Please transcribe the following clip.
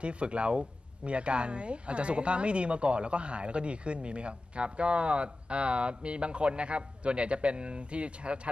ที่ฝึกแล้วมีอาการ หาย อาจจะสุขภาพไม่ดีมาก่อนแล้วก็หายแล้วก็ดีขึ้นมีไหมครับ ครับก็มีบางคนนะครับ ส่วนใหญ่จะเป็นที่ชัด